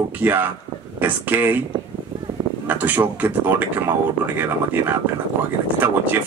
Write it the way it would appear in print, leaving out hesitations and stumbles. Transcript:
Kia SK na tucoke tuthondeke maundu nigetha mathie na mbere na kwagira. Njĩtagwo Jeff.